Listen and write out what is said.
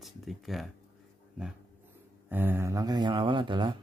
3. Nah, langkah yang awal adalah